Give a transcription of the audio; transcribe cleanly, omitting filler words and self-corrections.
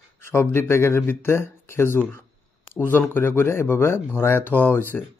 সবটি প্যাকেটের ভিতরে খেজুর ওজন করে করে এভাবে ভরায় থোয়া হয়েছে।